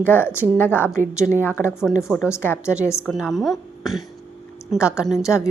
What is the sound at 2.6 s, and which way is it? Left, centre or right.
A woman's voice, centre.